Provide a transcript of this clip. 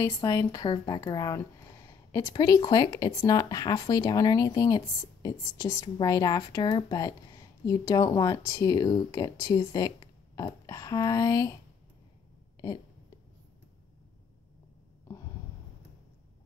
Waistline, curve back around. It's pretty quick. It's not halfway down or anything. It's just right after, but you don't want to get too thick up high. It